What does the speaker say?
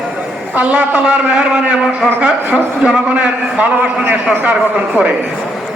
আল্লাহ তাআলার মেহরবানি এবং সরকার জনগণের ভালোবাসা নিয়ে সরকার গঠন করে।